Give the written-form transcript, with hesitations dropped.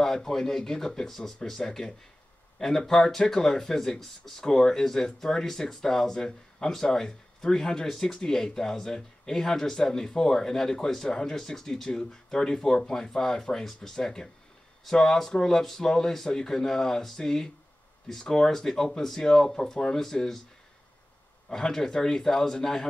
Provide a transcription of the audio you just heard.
5.8 gigapixels per second. And the particular physics score is at 368,874, and that equates to 162 34.5 frames per second. So I'll scroll up slowly so you can see the scores. The OpenCL performance is 130,900.